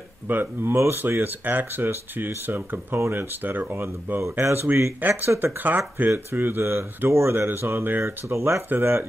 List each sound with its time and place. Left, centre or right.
0.3 s speech: right
5.0 s speech: right
8.0 s speech: right
8.6 s speech: right